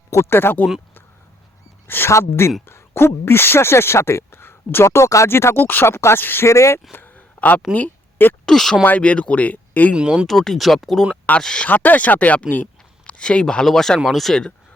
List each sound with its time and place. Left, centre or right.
0.1 s speech: left
1.9 s speech: left
6.9 s a sound: left
7.7 s speech: left
8.4 s speech: centre
8.8 s speech: centre
9.9 s speech: centre
10.2 s speech: centre
11.7 s speech: left; by 14.5 s centre